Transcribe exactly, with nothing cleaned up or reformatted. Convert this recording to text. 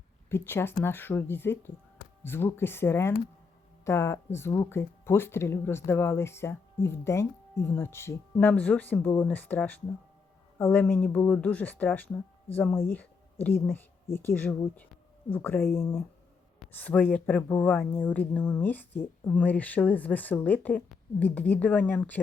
Під час нашого візиту звуки сирен та звуки пострілів роздавалися і вдень, і вночі. Нам зовсім було не страшно, але мені було дуже страшно за моїх рідних, які живуть в Україні. Своє перебування у рідному місті ми вирішили звеселити відвідуванням.